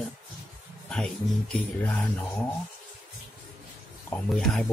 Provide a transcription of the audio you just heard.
Hãy nhìn kỹ là nó có 12.